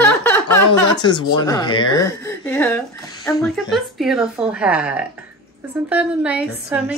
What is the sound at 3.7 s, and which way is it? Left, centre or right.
Speech, centre.